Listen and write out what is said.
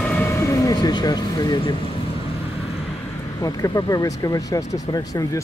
И мы сейчас проедем. Вот КПП войсковой части 47.